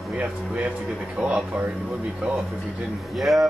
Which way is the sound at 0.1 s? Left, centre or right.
Right.